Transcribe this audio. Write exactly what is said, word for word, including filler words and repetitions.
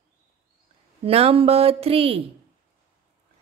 Number three.